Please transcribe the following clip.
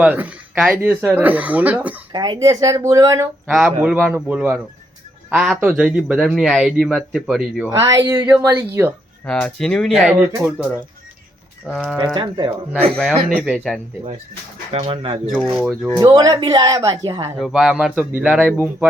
કાયદેસર છે, બોલ ને. કાયદેસર બોલવાનું. હા, બોલવાનું બોલવાનું. આ તો જયદીપ બદામની આઈડી માં જ તે પડી ગયો. હા, એ જો મળી ગયો. હા, ચીનીની આઈડી ખોલતો રહે. पहचानते हो? નહીં ભાઈ, હમ નહીં પહેચાનતે. બસ, તમને ના જો. જો જો. જો ઓલા બિલાડા બાકી હાલ. જો ભાઈ, અમાર તો બિલારાય બૂમ.